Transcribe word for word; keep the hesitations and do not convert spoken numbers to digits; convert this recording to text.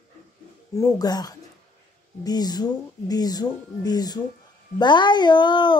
nous garde. Bisous, bisous, bisous. Bye. Oh.